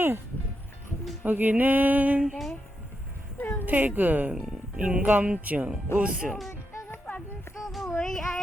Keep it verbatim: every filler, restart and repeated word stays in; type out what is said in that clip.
여기는 네. 퇴근, 인감증, 웃음.